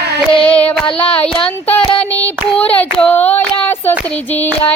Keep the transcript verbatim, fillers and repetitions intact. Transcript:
રે વાલા, અંતરની પૂર જોયા શ્રીજી.